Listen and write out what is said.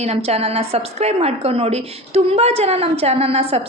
ನಮ್ಮ ಚಾನಲ್ನ ಸಬ್ಸ್ಕ್ರೈಬ್ ಮಾಡ್ಕೊಂಡು ನೋಡಿ. ತುಂಬ ಜನ ನಮ್ಮ ಚಾನಲ್ನ.